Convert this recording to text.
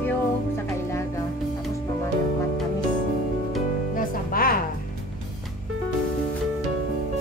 Saka ilaga. Tapos matamis na saba.